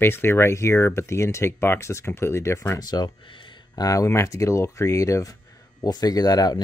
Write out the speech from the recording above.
basically right here, but the intake box is completely different. So we might have to get a little creative. We'll figure that out.